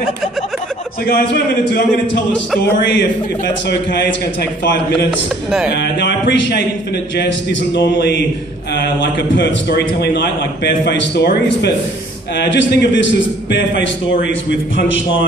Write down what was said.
So guys, what I'm going to do, I'm going to tell a story, if that's okay. It's going to take 5 minutes. No. Now, I appreciate Infinite Jest isn't normally like a Perth storytelling night, like Barefaced Stories, but just think of this as Barefaced Stories with punchlines.